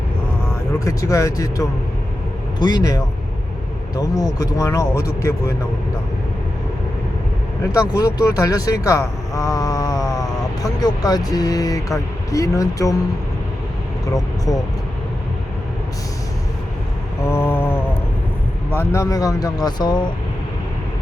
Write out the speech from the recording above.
아, 이렇게 찍어야지 좀 보이네요. 너무 그동안은 어둡게 보였나 봅니다. 일단 고속도로를 달렸으니까 판교까지 가기는 좀 그렇고, 만남의 광장 가서.